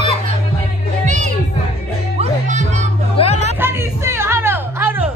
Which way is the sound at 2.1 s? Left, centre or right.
Right.